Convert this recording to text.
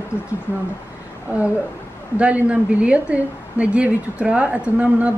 Платить надо. Дали нам билеты на 9 утра. Это нам надо.